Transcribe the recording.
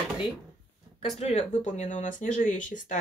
3. Кастрюля выполнена у нас нержавеющей стали.